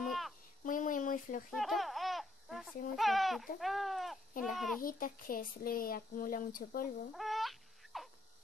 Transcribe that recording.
Muy, muy, muy, muy flojito. Así muy flojito. En las orejitas, que se le acumula mucho polvo.